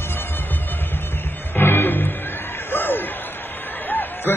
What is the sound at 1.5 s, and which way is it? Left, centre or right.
Music, left.